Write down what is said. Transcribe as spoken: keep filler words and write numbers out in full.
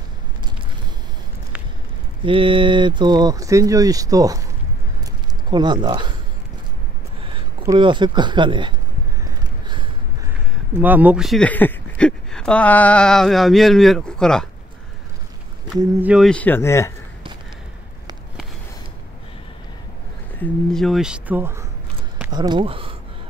えーと、天井石と、これなんだ。これがせっかくかね。まあ、目視でああ、見える見える、ここから。天井石やね。天井石と、あれも、